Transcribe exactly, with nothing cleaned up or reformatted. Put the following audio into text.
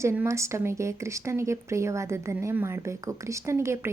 ಜನ್ಮಾಷ್ಟಮಿಗೆ ಕೃಷ್ಣನಿಗೆ ಪ್ರಿಯವಾದದ್ದನ್ನೇ ಮಾಡಬೇಕು. ಕೃಷ್ಣನಿಗೆ ಪ್ರಿಯ.